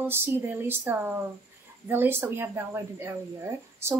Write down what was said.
See the list that we have downloaded earlier. So